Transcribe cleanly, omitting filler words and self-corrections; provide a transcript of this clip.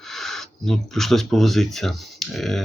Ну, прийшлось повозитися.